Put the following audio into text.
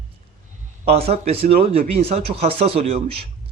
Asap ve sinir olunca bir insan çok hassas oluyormuş.